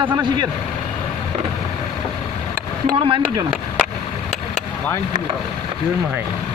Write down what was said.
আছে না শিখের? তুই কোনো মাইন্ড করছো না? মাইন্ড কি? Pure mind.